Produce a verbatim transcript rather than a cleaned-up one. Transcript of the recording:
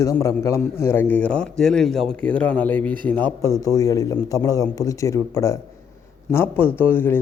சிதம்பரம் களம் இறங்குகிறார். ஜெயலலிதாவுக்கு எதிரான அலை வீசி நாற்பது தொகுதிகளிலும் தமிழகம், புதுச்சேரி உட்பட நாற்பது தொகுதிகளில்.